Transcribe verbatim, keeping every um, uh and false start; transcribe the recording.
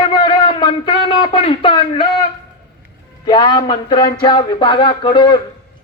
वेगवेगळ्या मंत्र्यांना आपण इथं आणलं. त्या मंत्र्यांच्या विभागाकडून.